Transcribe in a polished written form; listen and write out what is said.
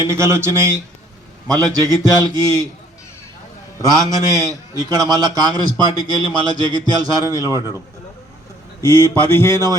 ఎన్నికలు వచ్చినాయి, మళ్ళీ జగిత్యాలకి రాగానే ఇక్కడ మళ్ళీ కాంగ్రెస్ పార్టీకి వెళ్ళి మళ్ళీ జగిత్యాల సారే నిలబడ్డాడు. ఈ 15వ